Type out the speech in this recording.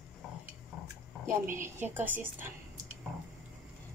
Ya miren, ya casi están.